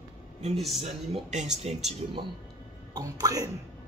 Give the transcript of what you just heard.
Même les animaux instinctivement comprennent.